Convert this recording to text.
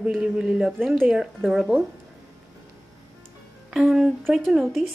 Really, really love them. They are adorable. And try to notice.